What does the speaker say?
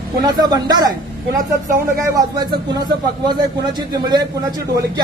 कुणाचा भंडार आहे, कुणाचं चौंड गाय वाजवायचं, कुणाचं पकवाज आहे, कुणाची दिमडी आहे, कुणाची ढोलकी.